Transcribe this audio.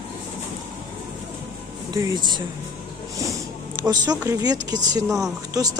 Дивіться. Ось о креветки ціна. Хтось.